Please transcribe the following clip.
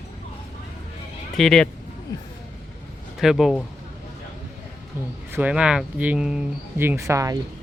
ทีเด็ด เทอร์โบ นี่สวยมากยิงทราย